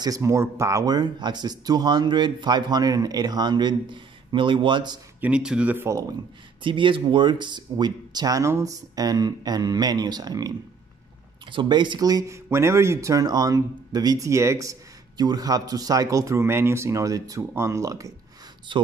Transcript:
Access more power, access 200, 500, and 800 milliwatts, you need to do the following. TBS works with channels and menus, I mean. So basically, whenever you turn on the VTX, you would have to cycle through menus in order to unlock it. So